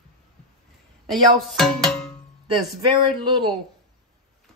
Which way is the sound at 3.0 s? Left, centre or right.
Centre.